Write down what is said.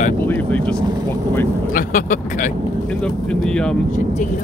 I believe they just walked away from it. Okay. In the Should dig it.